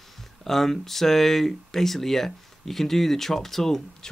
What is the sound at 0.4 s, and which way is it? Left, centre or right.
Speech, centre.